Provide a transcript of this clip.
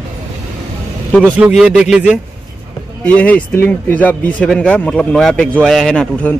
तो दोस्त लोग ये देख लीजिए, ये है स्टीलिंग रिजर्व B7 का, मतलब नया पैक जो आया है ना।